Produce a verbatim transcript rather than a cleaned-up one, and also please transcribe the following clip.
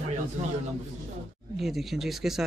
ये देखें जी, इसके साथ।